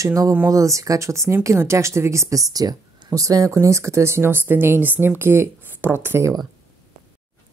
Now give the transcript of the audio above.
И нова мода да си качват снимки, но тях ще ви ги спестя. Освен ако не искате да си носите нейни снимки в портфейла.